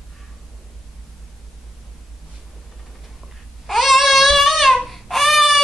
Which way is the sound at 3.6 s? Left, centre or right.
Centre.